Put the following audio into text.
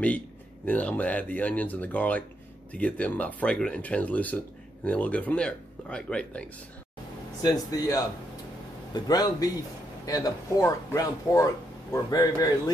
Meat. Then I'm going to add the onions and the garlic to get them fragrant and translucent, and then we'll go from there. All right, great, thanks. Since the ground beef and the pork, ground pork, were very, very